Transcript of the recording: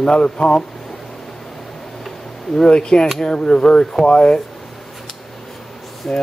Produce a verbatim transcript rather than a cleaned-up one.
Another pump. You really can't hear them, they're very quiet.